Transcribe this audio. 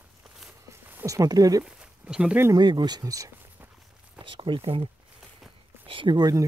Посмотрели мои гусеницы. Сколько мы сегодня.